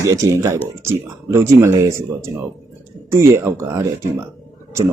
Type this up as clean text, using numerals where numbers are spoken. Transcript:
ဒီအချိန်ကိုက်ပေါ့ကြည့်ပါဘယ်လိုကြည့်မလဲဆိုတော့ကျွန်တော်သူ့ရဲ့အောက်ကတဲ့ဒီမှာကျွန်တော်။